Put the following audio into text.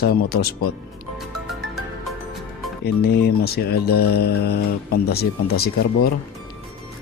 Motorsport. Ini masih ada fantasi-fantasi karbor.